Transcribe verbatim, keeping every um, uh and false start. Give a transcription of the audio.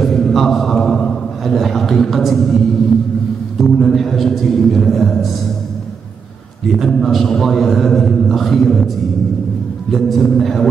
الآخر على حقيقته دون الحاجة لمرآة، لأن شظايا هذه الأخيرة لن تمنح.